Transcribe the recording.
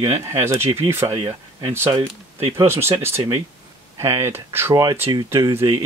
Unit has a GPU failure, and so the person who sent this to me had tried to do the